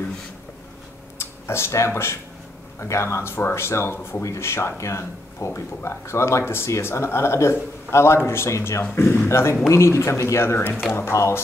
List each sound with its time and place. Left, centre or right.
1.1 s a sound: left
1.9 s speech: left
4.2 s speech: left
8.9 s speech: left